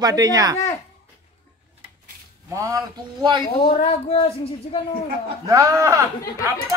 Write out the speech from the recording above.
Pakdenya. Mal tua itu. Ora gue sing siji kan ora. Ya, apa?